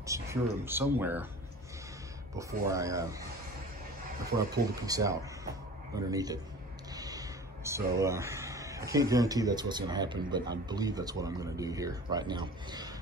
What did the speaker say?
Secure them somewhere before I pull the piece out underneath it. So I can't guarantee that's what's going to happen, but I believe that's what I'm going to do here right now.